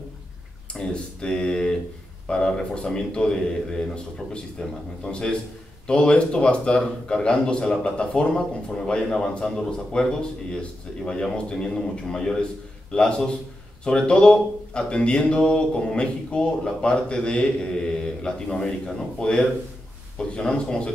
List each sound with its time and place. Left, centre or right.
0.7 s speech: centre
11.1 s speech: centre